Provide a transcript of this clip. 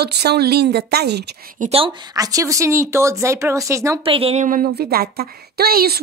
Produção linda, tá, gente? Então, ativa o sininho todos aí pra vocês não perderem nenhuma novidade, tá? Então é isso.